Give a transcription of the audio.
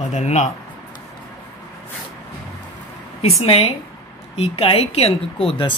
बदलना। इसमें इकाई के अंक को 10।